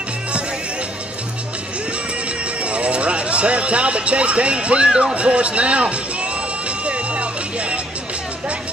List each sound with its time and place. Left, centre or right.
2.6 s speech: right
6.8 s music: right